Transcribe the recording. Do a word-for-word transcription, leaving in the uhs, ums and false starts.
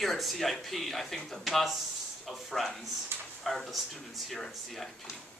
Here at C I P, I think the best of friends are the students here at C I P.